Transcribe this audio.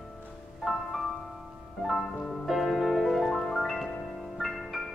(no speech)